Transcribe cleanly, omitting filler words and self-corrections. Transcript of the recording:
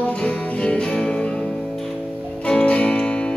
With you.